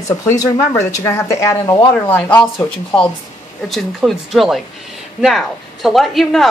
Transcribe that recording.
So please remember that you're going to have to add in a water line also, which includes drilling. Now, to let you know,